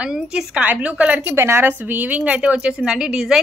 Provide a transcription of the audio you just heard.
మంచి sky blue colour కి Banaras weaving అయితే వచ్చేసిందండి. డిజైన్.